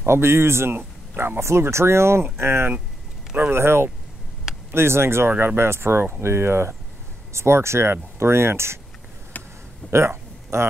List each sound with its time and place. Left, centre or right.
0.0 s speech: right
0.7 s speech: right
1.4 s speech: right
6.2 s speech: right
9.3 s a sound: left
9.8 s a sound: right